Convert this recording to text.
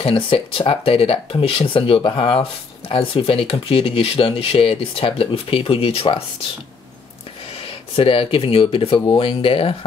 Can accept updated app permissions on your behalf. As with any computer, you should only share this tablet with people you trust. So they're giving you a bit of a warning there.